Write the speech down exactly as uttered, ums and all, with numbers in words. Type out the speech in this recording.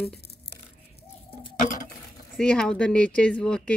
See how the nature is working.